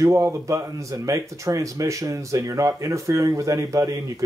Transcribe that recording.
Do all the buttons and make the transmissions, and you're not interfering with anybody, and you could